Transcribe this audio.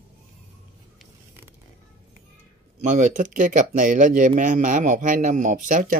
Mọi người thích cái cặp này lên về mã 1251 600.